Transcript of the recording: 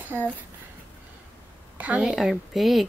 They are big.